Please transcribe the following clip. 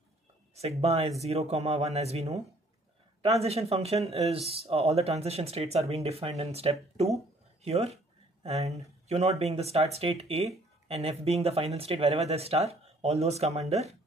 Sigma is 0, 1 as we know. Transition function is all the transition states are being defined in step 2 here, and Q0 being the start state A and F being the final state wherever there's star, all those come under.